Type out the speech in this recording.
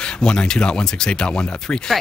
192.168.1.3.